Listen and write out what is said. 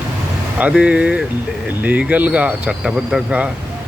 అది లీగల్గా, చట్టబద్ధంగా.